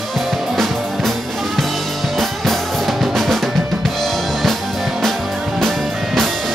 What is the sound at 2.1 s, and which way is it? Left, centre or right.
Drum kit, centre.